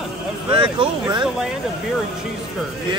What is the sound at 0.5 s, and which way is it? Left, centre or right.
Speech, centre.